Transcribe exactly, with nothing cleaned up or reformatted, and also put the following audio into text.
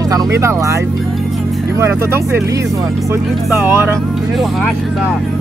Tá no meio da live. E, mano, eu tô tão feliz, mano, que foi muito da hora. Primeiro racha da,